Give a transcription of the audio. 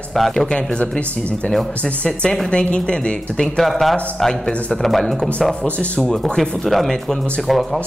Resultado, que é o que a empresa precisa, entendeu? Você sempre tem que entender, você tem que tratar a empresa que está trabalhando como se ela fosse sua, porque futuramente, quando você colocar o